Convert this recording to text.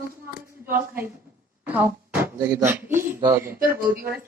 জল খাই। খাও। দেখি দাও দাও দাও। তোর বৌদি।